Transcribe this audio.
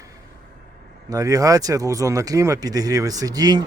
Навігація, двохзонна кліма, підігріви сидінь.